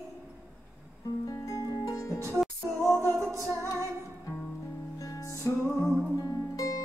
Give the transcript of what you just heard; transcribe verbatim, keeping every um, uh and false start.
I took all of the time. So.